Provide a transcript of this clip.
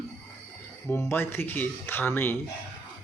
মুম্বাই থেকে থানে।